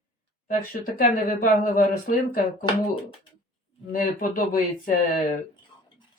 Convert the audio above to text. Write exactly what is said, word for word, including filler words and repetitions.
Так що така невибаглива рослинка, кому не подобається.